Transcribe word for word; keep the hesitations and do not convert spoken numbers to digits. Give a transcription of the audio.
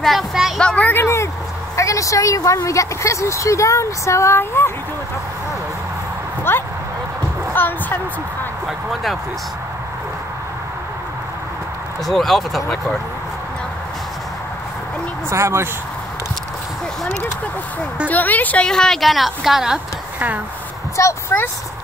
But we're gonna we're gonna show you when we get the Christmas tree down. So uh, yeah. What are you doing on top of the car, Logan? What? Oh, I'm just having some fun. All right, come on down, please. There's a little elf on top of my car. No. And you can So how much? Here, let me just put the string. Do you want me to show you how I got up? Got up? How? So first,